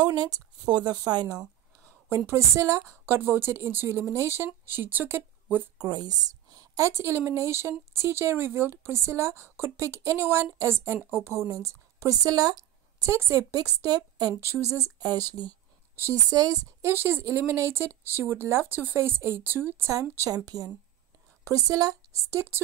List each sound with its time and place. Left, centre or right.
0.0 s speech: right
2.0 s speech: right
2.8 s speech: right
4.6 s speech: right
5.8 s speech: right
13.0 s speech: right
13.6 s a woman's voice: right
14.6 s a woman's voice: right
15.0 s a woman's voice: right
16.8 s speech: right
19.9 s a woman's voice: right